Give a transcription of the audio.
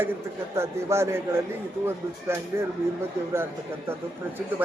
ಆಗಿರ್ತಕ್ಕಂಥ ದೇವಾಲಯಗಳಲ್ಲಿ ಇದು ಒಂದು ಸ್ಪ್ಯಾಂಗ್ಲೇರ್ ವೀರಭದ್ರೇವರ ಅಂತಕ್ಕಂಥದ್ದು ಪ್ರಸಿದ್ಧ.